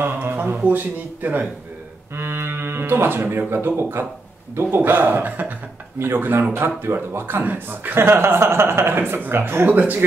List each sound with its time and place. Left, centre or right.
0.0 s a sound: right
0.7 s a man's voice: right
2.1 s speech: right